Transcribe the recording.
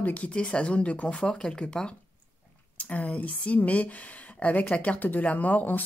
De quitter sa zone de confort quelque part ici, mais avec la carte de la mort, on